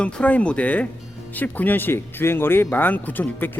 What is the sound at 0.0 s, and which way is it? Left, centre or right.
Speech, centre.